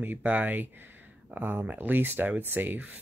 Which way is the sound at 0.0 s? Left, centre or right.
Right.